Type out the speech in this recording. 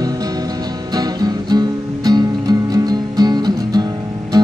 (no speech)